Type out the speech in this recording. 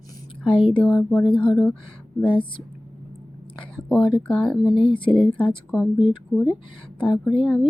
খাইয়ে দেওয়ার পরে ধরো ব্যাস ওর কাজ মানে ছেলের কাজ কমপ্লিট করে তারপরে আমি।